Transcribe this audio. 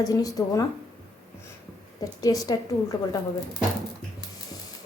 জিনিস দেবো না, টেস্টটা একটু উল্টো পাল্টা হবে।